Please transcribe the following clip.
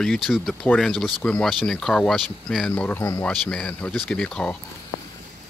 YouTube, the Port Angeles Sequim, Washington Car Wash Man, Motorhome Wash Man, or just give me a call.